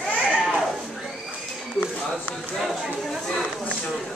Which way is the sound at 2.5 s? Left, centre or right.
Centre.